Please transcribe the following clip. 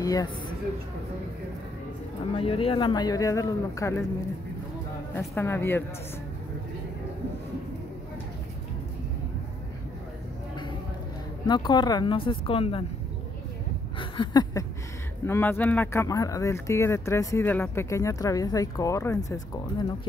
La mayoría de los locales, miren, ya están abiertos. No corran, no se escondan. Nomás ven la cámara del Tigre 13 y de la pequeña traviesa y corren, se esconden, no.